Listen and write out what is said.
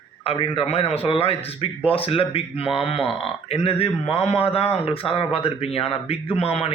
அப்படின்ற மாதிரி நம்ம சொல்லலாம். It's Bigg Boss இல்லை, பிக் மாமா. என்னது மாமா தான் உங்களுக்கு சாதாரண பார்த்துருப்பீங்க, ஆனால் பிக் மாமா.